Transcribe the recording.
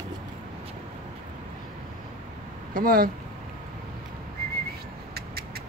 Come on.